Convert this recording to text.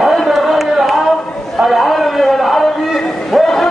هذا الرأي العام العالمي والعربي.